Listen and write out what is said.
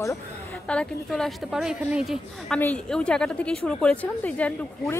তারা কিন্তু চলে আসতে পারো এখানে। এই যে আমি ওই জায়গাটা থেকেই শুরু করেছিলাম, তো এই জায়গাটা ঘুরে।